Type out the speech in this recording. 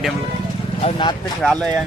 अजून आत्ताशी आलोय.